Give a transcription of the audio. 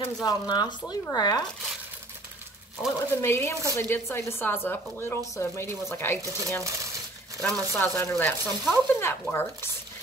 Comes all nicely wrapped. I went with a medium because they did say to size up a little, so medium was like 8 to 10, and I'm a size under that, so I'm hoping that works.